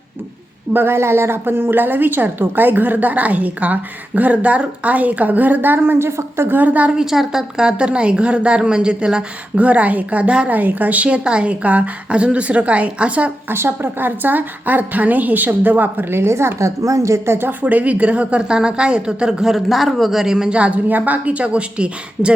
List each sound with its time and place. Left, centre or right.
0.7 s a woman's voice: right
6.6 s a woman's voice: right
6.9 s a woman's voice: centre
13.5 s a woman's voice: right
17.3 s speech: right